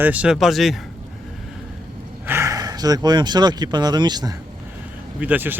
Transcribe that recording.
Jeszcze bardziej, że tak powiem, szeroki, panoramiczny. Widać jeszcze.